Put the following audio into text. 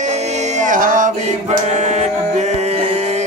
Happy birthday.